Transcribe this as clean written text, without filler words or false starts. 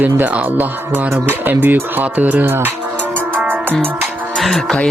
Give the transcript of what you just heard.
Allah var, bu en büyük hatıra.